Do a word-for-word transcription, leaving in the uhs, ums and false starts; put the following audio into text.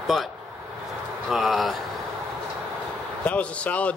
But uh, that was a solid.